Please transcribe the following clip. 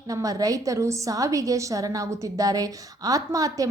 ನಮ್ಮ ರೈತರು ಸಾವಿಗೆ ಶರಣಾಗುತ್ತಿದ್ದಾರೆ, ಆತ್ಮಹತ್ಯೆ.